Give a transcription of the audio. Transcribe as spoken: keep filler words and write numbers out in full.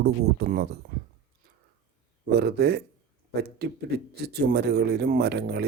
കൂട്ടുന്നത്. വെറുതെ പറ്റിപ്പിടിച്ച് ചുമരുകളിലും മരങ്ങളിലും.